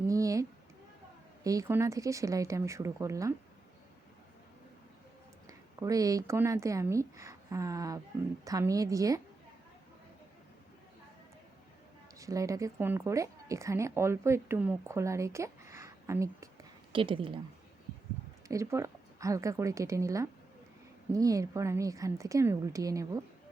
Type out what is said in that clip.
নিয়ে এই কোণা থেকে সেলাইটা আমি শুরু করলাম, করে এই কোণাতে আমি থামিয়ে দিয়ে সেলাইটাকে কোণ করে এখানে অল্প একটু মুখ খোলা রেখে আমি কেটে দিলাম। এরপর হালকা করে কেটে নিলাম, নিয়ে এরপর আমি এখান থেকে আমি উল্টিয়ে নেব।